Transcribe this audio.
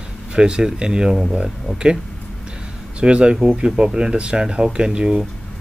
phrases in your mobile. Okay, so as I hope you properly understand how can you